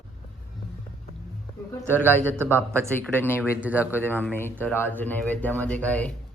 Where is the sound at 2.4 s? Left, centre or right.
Centre.